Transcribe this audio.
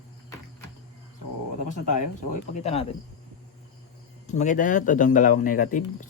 So, tapos na tayo. So, ipakita natin. Makita nyo ito, itong dalawang negative.